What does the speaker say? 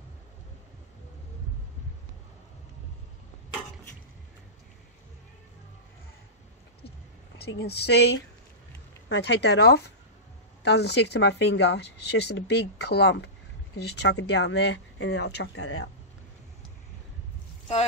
So you can see, when I take that off, it doesn't stick to my finger. It's just a big clump. I can just chuck it down there and then I'll chuck that out. So